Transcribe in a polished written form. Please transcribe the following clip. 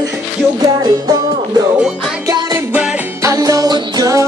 You got it wrong. No, I got it right. I know a girl.